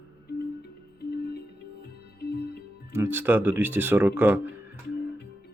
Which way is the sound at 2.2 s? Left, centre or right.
Left.